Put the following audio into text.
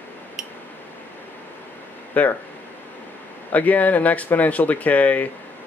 There. Again, an exponential decay.